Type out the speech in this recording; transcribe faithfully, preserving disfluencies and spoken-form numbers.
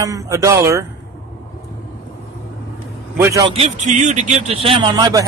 A dollar, which I'll give to you to give to Sam on my behalf.